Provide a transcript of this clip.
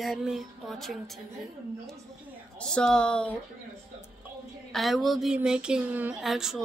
Behind me watching TV. So I will be making actual.